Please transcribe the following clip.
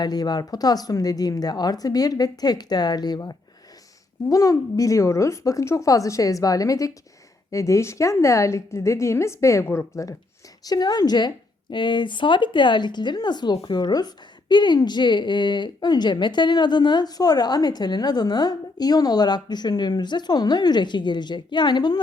Var. Potasyum dediğimde +1 ve tek değerliği var. Bunu biliyoruz. Bakın çok fazla şey ezberlemedik. Değişken değerlikli dediğimiz B grupları. Şimdi önce sabit değerliklileri nasıl okuyoruz? Birinci önce metalin adını, sonra ametalin adını iyon olarak düşündüğümüzde sonuna üreki gelecek. Yani bunu